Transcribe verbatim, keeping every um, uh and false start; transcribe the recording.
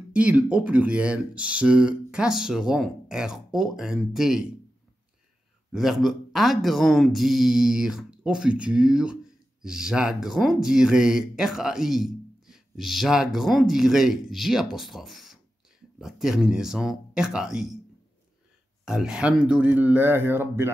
Ils au pluriel se casseront, R O N T. Le verbe agrandir au futur, j'agrandirai, R A I. J'agrandirai, J apostrophe. La terminaison R A I. الحمد لله رب.